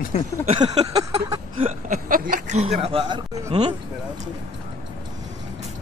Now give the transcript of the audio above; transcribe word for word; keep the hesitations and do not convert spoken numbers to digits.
Tenía que grabar, güey. ¿Mm?